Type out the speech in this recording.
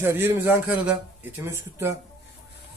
Yerimiz Ankara'da, Etimesgut'ta.